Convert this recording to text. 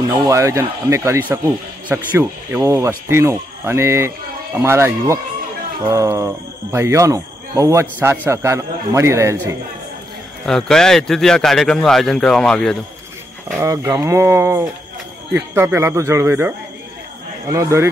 નવું આયોજન અમે કરી શકશું એવો વસ્તીનો અને અમારા યુવક ભાઈઓનો બહુ જ સાથ સહકાર મળી રહેલ છે. કયા હેતુથી આ કાર્યક્રમનું આયોજન કરવામાં આવ્યું હતું? ગામમાં એકતા પહેલાં તો જળવાઈ રહે અને દરેક.